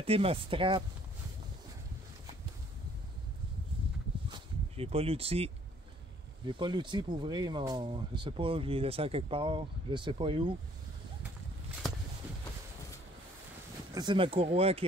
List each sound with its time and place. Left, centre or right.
0.0 s speech: right
4.3 s a sound: right
6.4 s speech: centre
13.9 s speech: centre